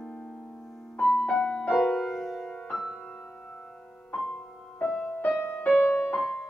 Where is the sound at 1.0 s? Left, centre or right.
Centre.